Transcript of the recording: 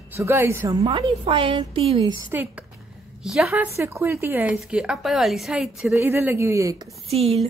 So guys, हमारी fire TV stick यहाँ से खुलती है इसके अपर वाली साइड से, तो इधर लगी हुई है एक सील।